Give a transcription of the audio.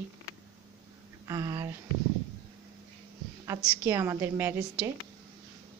আর আজকে আমাদের marriage day.